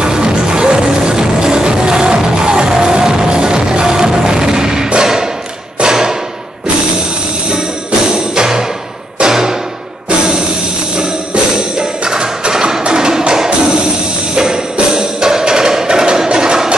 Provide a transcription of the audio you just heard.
(no speech)